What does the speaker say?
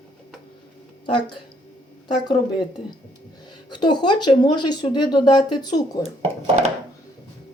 Так робити. Хто хоче, може сюди додати цукор.